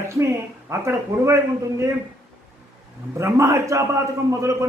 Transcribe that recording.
లక్ష్మి అక్కడ కొలువై ఉంటుంది. బ్రహ్మహత్యాపాతకం మొదలుకొని.